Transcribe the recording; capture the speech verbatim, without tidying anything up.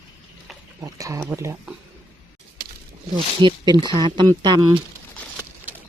ปาดขาหมดแล้ว ดอกเห็ดเป็นขาตำๆ